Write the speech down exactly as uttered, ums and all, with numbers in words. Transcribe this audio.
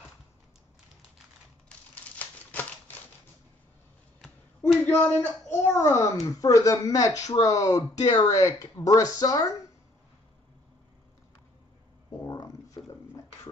We've got an Aurum for the Metro, Derek Brassard. Aurum for the Metro.